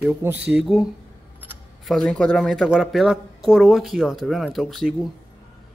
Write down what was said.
Eu consigo fazer o enquadramento agora pela coroa aqui, ó, tá vendo? Então eu consigo.